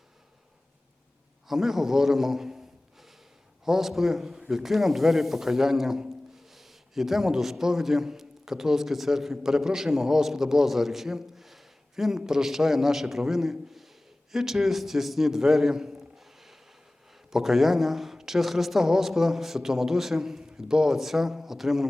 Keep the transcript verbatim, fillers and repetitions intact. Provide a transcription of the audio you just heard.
А ми говоримо: Господи, відкрий нам двері покаяння, йдемо до сповіді Католицької церкви, перепрошуємо Господа Бога за гріхи, Він прощає наші провини і через тісні двері покаяння, через Христа Господа, в Святому Дусі, від Бога Отця отримуємо.